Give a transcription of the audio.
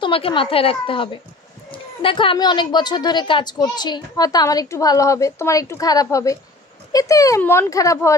তোমাকে মাথায় রাখতে হবে। দেখো, আমি অনেক বছর ধরে কাজ করছি, হয়তো আমার একটু ভালো হবে, তোমার একটু খারাপ হবে, এতে মন খারাপ হওয়ার।